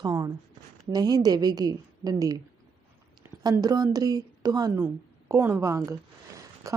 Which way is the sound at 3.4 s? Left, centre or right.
Centre.